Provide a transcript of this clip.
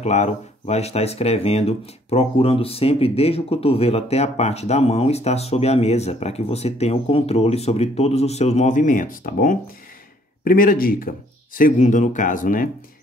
Claro, vai estar escrevendo, procurando sempre desde o cotovelo até a parte da mão estar sob a mesa, para que você tenha o controle sobre todos os seus movimentos, tá bom? Primeira dica, segunda no caso, né?